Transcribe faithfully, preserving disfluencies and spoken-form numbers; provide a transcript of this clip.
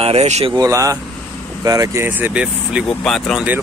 Maré chegou lá, o cara que ia receber ligou pro patrão dele.